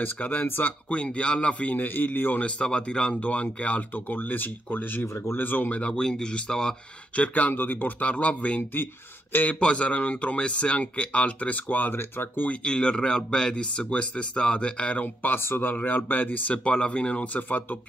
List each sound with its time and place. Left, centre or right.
0.0 s speech: left
0.8 s speech: left
1.9 s speech: left
2.4 s speech: centre; by 5.8 s left
5.8 s speech: left
7.2 s speech: left
9.6 s speech: left
11.9 s speech: left
12.6 s speech: centre
15.2 s speech: left
17.4 s speech: left